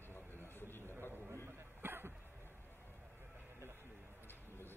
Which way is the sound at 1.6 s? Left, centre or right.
Right.